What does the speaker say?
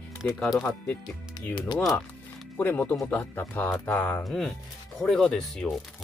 デカール貼ってっていうのは、これもともとあったパターン。これがですよ。